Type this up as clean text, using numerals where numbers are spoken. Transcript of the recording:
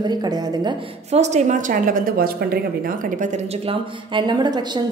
கிடையாதுங்க. ஃபர்ஸ்ட் டைமாக சேனலை வந்து வாட்ச் பண்ணுறீங்க அப்படின்னா கண்டிப்பாக தெரிஞ்சுக்கலாம். அண்ட் நம்மளோட கலெக்ஷன்.